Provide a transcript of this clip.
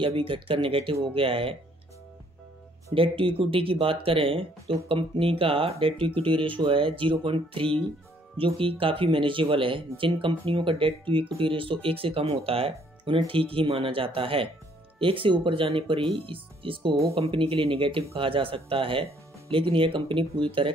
अभी घटकर नेगेटिव हो गया है। Date to equity की बात करें तो कंपनी का date to equity ratio है 0.3, जो कि काफ़ी मैनेजेबल है। जिन कंपनियों का date to equity ratio 1 से कम होता है उन्हें ठीक ही माना जाता है। 1 से ऊपर जाने पर ही इसको कंपनी के लिए नेगेटिव कहा जा सकता है, लेकिन यह कंपनी पूरी तरह